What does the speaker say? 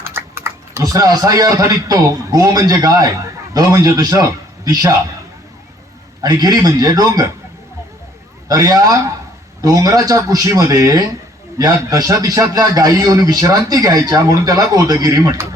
दुसरा असाही अर्थ निघतो, गो म्हणजे गाय, द म्हणजे दिशा आणि गिरी म्हणजे डोंगर. तर या डोंगराच्या कुशीमध्ये या दशदिशातल्या गायी येऊन विश्रांती घ्यायच्या, म्हणून त्याला गोदगिरी म्हटलं.